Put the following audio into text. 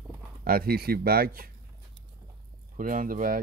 Adhesive back, put it on the back.